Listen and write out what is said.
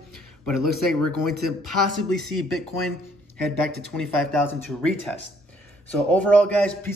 But it looks like we're going to possibly see Bitcoin head back to 25,000 to retest. So overall, guys, peace.